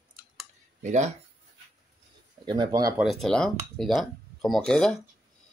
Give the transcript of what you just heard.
Mirad, que me ponga por este lado, mirad cómo queda.